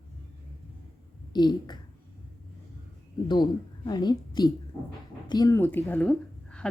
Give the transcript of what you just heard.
1, 2 आणि 3, 3 मोती घालून हा.